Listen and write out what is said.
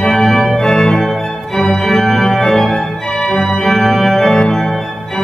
(no speech)